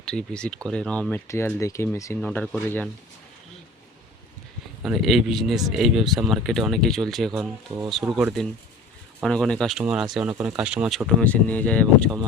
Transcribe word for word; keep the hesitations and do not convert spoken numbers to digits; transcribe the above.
Visit করে র material দেখে মেশিন অর্ডার করে যান। মানে এই বিজনেস, এই ব্যবসা মার্কেটে অনেকেই চলছে এখন, তো শুরু করে দিন। অনেক অনেক কাস্টমার আসে, অনেক অনেক কাস্টমার ছোটো মেশিন নিয়ে যায় এবং ছ মাস।